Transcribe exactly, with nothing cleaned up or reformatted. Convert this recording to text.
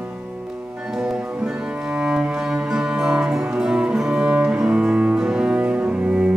(no speech)